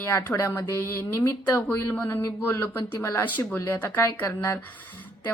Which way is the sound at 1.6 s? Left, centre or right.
Centre.